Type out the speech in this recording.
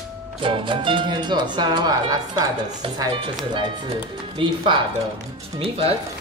我们今天做沙拉瓦拉萨的食材，就是来自利发的米粉。